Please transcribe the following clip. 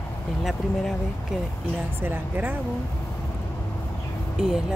Es la primera vez que se las grabo y es la